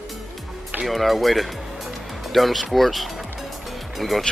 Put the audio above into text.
We on our way to Dunham Sports. We're gonna